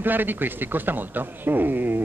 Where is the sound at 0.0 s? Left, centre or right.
Right.